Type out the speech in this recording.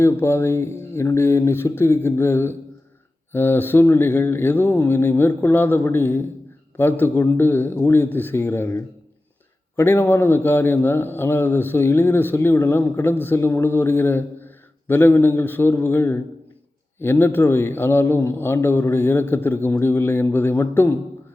பாதை, என்னை சுற்றி இருக்கின்ற சூழ்நிலைகள் எதுவும் என்னை மேற்கொள்ளாதபடி பார்த்து கொண்டு ஊழியத்தை செய்கிறார்கள். கடினமான அந்த காரியம்தான். ஆனால் அதை எளிதில் சொல்லிவிடலாம். கடந்து செல்லும் பொழுது வருகிற பலவீனங்கள், சோர்வுகள் எண்ணற்றவை. ஆனாலும் ஆண்டவருடைய இரக்கத்திற்கு முடிவில்லை என்பதை மட்டும்.